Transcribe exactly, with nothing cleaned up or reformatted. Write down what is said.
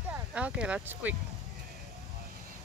Okay, let's quick.